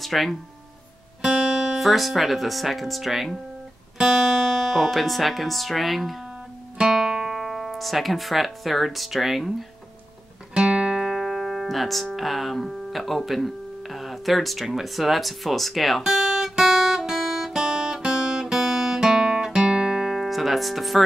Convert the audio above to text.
String, first fret of the second string, open second string, second fret, third string. That's the open third string, so that's a full scale. So that's the first.